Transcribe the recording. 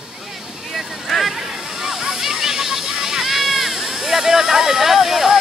Tira pelota, tranquilo.